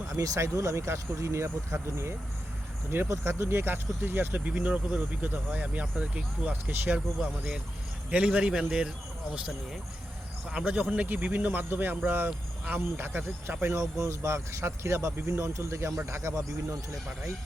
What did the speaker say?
আমি সাইদুল, আমি কাজ করি নিরাপদ খাদ্য নিয়ে। তো নিরাপদ খাদ্য নিয়ে কাজ করতে গিয়ে আসলে বিভিন্ন রকমের অভিজ্ঞতা হয়। আমি আপনাদেরকে একটু আজকে শেয়ার করব আমাদের ডেলিভারি ম্যানদের অবস্থা নিয়ে। তো আমরা যখন নাকি বিভিন্ন মাধ্যমে আমরা আম ঢাকা, চাঁপাইনবাবগঞ্জ বা সাতক্ষীরা বা বিভিন্ন অঞ্চল থেকে আমরা ঢাকা বা বিভিন্ন অঞ্চলে পাঠাই।